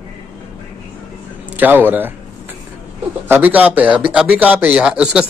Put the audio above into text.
क्या हो रहा है अभी? कहाँ पे है अभी? अभी कहाँ पे? यहाँ उसका।